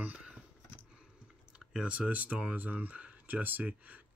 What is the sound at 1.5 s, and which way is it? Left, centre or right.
Speech, centre.